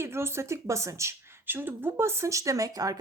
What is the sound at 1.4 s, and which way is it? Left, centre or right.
Speech, right.